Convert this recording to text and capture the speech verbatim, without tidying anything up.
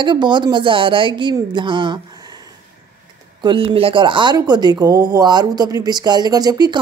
बहुत मज़ा आ रहा है कि हाँ कुल मिलाकर। आरू को देखो, हो आरू तो अपनी पिचकारी लेकर, जबकि।